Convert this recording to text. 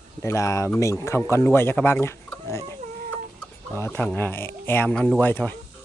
Đây là mình không có nuôi cho các bác nhé. Đấy. Có thằng em nó nuôi thôi.